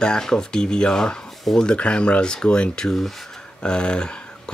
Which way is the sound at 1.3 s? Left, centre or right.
Centre.